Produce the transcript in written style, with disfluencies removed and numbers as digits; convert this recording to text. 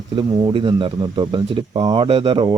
മൂടി നിന്നായിരുന്നു കേട്ടോ. അപ്പം വെച്ചിട്ട് പാടേതാ.